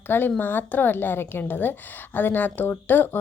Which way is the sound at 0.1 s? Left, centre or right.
Left.